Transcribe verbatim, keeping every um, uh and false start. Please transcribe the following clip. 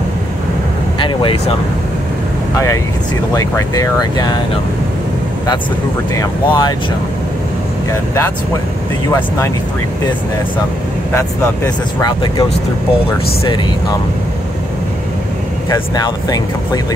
Anyways, um, oh yeah, you can see the lake right there again. Um, that's the Hoover Dam Lodge. Um, and that's what the U S ninety-three business, um, that's the business route that goes through Boulder City. Um, because now the thing completely